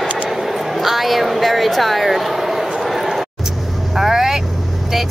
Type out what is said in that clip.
I am very tired. All right, day